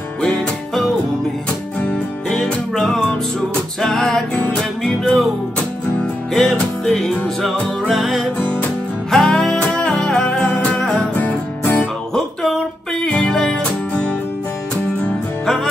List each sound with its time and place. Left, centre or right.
1.8 s music: centre
9.1 s music: centre
11.1 s music: left
13.0 s music: centre
15.4 s music: centre